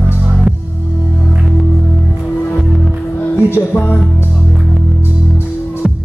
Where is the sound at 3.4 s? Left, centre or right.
Left.